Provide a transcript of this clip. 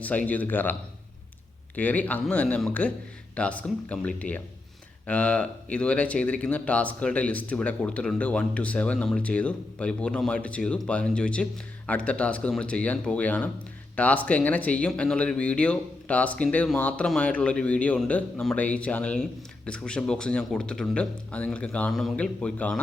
Sign ചെയ്ത് കയറാം. കയറി അന്ന് തന്നെ നമുക്ക് ടാസ്കും കംപ്ലീറ്റ് ചെയ്യാം. ഇതുവരെ ചെയ്തിരിക്കുന്ന ടാസ്കുകളുടെ ലിസ്റ്റ് ഇവിടെ കൊടുത്തിട്ടുണ്ട്. 1 to 7 നമ്മൾ ചെയ്തു, പരിപൂർണമായിട്ട് ചെയ്തു. 15 വെച്ച് അടുത്ത ടാസ്ക് നമ്മൾ ചെയ്യാൻ പോവുകയാണ്. ടാസ്ക് എങ്ങനെ ചെയ്യും എന്നുള്ളൊരു വീഡിയോ, ടാസ്കിന്റെ മാത്രമായിട്ടുള്ളൊരു വീഡിയോ ഉണ്ട് നമ്മുടെ ഈ ചാനലിൽ. ഡിസ്ക്രിപ്ഷൻ ബോക്സിൽ ഞാൻ കൊടുത്തിട്ടുണ്ട്. അത് നിങ്ങൾക്ക് കാണണമെങ്കിൽ പോയി കാണാം.